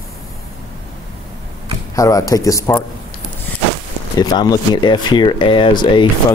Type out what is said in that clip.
How do I take this apart? If I'm looking at f here as a function